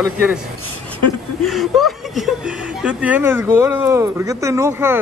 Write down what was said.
¿Cuáles quieres? ¿Qué tienes, gordo? ¿Por qué te enojas?